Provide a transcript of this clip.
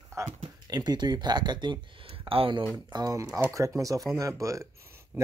MP3 pack, I think. I don't know. I'll correct myself on that, but.